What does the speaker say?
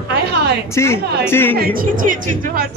ହାୟ ହାୟ। ଛି, ଛି। ଛି ଛି ଛି।